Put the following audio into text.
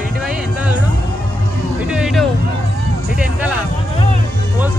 ఏంటి భయ్, ఎంత చూడు, ఇటు ఇటు ఇటు వెనకాల. పోల్స్.